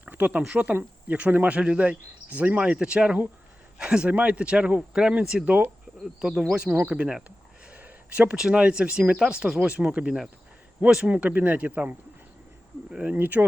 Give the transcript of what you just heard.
Хто там, що там, якщо нема ще людей, займаєте чергу в Кременці то до восьмого кабінету. Все починається, всі митарства з восьмого кабінету. В восьмому кабінеті там нічого.